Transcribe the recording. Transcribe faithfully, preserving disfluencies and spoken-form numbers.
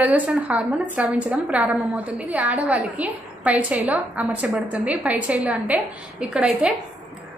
Progesterone hormone స్రవించడం ప్రారంభమవుతుంది. ఇది ఆడవాళ్ళకి పై చేయిలో అమర్చబడుతుంది. పై చేయిలో అంటే ఇక్కడైతే.